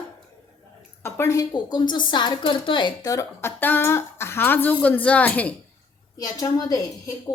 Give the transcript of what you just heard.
आपण हे कोकमचं सार करतोय, तर आता हा जो गंज आहे याच्यामध्ये हे.